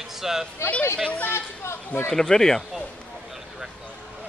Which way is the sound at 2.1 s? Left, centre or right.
Centre.